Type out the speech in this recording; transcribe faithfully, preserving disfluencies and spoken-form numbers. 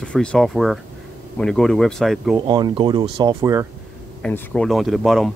Free software. When you go to the website, go on, go to software and scroll down to the bottom.